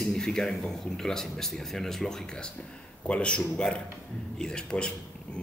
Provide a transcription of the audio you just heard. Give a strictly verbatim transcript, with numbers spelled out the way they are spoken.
Significan en conjunto las investigaciones lógicas, cuál es su lugar, y después.